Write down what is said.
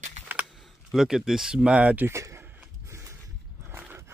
Look at this magic.